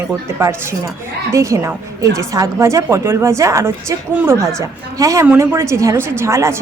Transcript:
করতে পারছি না, দেখে নাও। এই যে শাক ভাজা, পটল ভাজা আর হচ্ছে কুমড়ো ভাজা। হ্যাঁ হ্যাঁ মনে পড়েছে, ঢ্যাঁড়সের ঝাল আছে।